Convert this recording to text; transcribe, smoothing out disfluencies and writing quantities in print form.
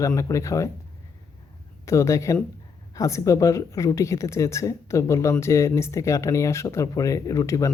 রান্না করে খাওয়ায়। তো দেখেন হাসিব আবার রুটি খেতে চেয়েছে, তো বললাম যে নিচ থেকে আটা নিয়ে আসো, তারপরে রুটি।